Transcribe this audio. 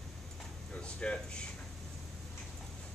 Go to sketch.